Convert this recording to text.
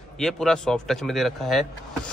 ये पूरा soft touch में दे रखा है।